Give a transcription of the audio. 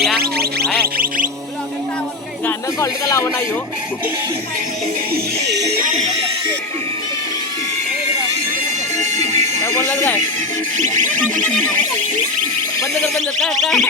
या आहे. गाणं क्वालिटी का लावण नाही हो. काय बोललास काय? बंद कर, बंद कर. काय काय?